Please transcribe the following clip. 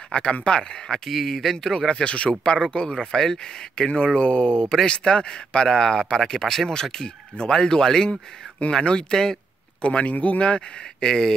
Acampar aquí dentro, gracias ao seu párroco, don Rafael, que nolo presta para que pasemos aquí, no Val do Alén, unha noite como a ningunha.